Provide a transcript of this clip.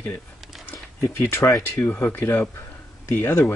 If you try to hook it up the other way,